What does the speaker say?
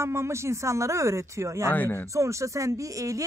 Kullanmamış insanlara öğretiyor. Yani sonuçta sen bir ehliyet